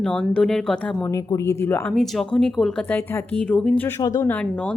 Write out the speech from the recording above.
নন্দনের কথা মনে করিয়ে দিল। আমি যখনই কলকাতায় থাকি রবীন্দ্র সদন আর